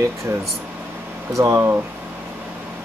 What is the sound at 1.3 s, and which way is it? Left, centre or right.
Speech, right.